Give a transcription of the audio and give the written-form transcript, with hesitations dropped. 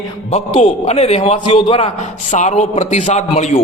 ભક્તો અને રહેવાસીઓ દ્વારા સારો પ્રતિસાદ મળ્યો.